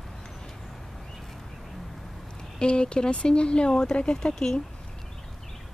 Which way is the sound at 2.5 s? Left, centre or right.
Left.